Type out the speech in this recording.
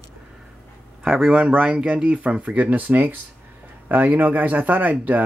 Hi everyone, Brian Gundy from For Goodness Snakes. You know guys, I thought I'd